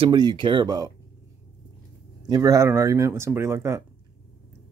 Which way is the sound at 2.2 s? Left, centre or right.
Centre.